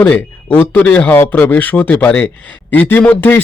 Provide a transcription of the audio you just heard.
হলে উত্তরে হাওয়া প্রবেশ হতে পারে। ইতিমধ্যেই।